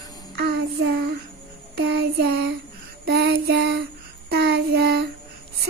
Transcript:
Aza, Daza, Baza, Taza.